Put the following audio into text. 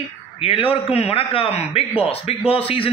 எல்லோருக்கும் வணக்கம். Bigg Boss season.